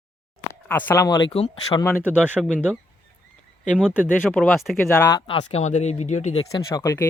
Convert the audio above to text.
আসসালামু আলাইকুম সম্মানিত দর্শকবৃন্দ, এই মুহূর্তে দেশ ও প্রবাস থেকে যারা আজকে আমাদের এই ভিডিওটি দেখছেন সকলকে।